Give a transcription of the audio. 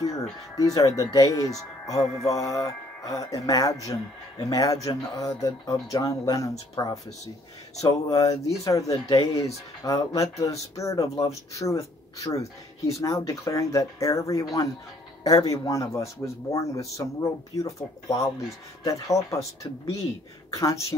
Here, these are the days of Imagine of John Lennon's prophecy. So these are the days, let the spirit of love's truth. He's now declaring that every one of us was born with some real beautiful qualities that help us to be conscientious.